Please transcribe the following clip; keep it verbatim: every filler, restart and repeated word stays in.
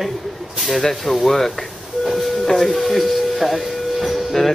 No, that's for work. No,